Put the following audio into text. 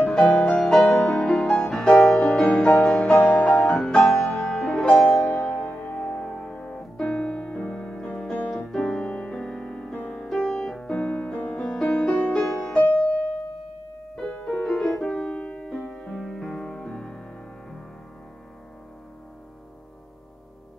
(no speech)